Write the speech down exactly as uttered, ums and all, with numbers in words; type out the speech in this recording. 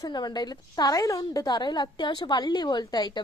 മണ്ടയിൽ തറയിലുണ്ട്, തറയിൽ അത്യാവശ്യം വള്ളി പോലത്തെ ഐറ്റം.